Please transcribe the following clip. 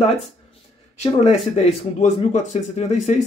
Unidades. Chevrolet S10 com 2.436.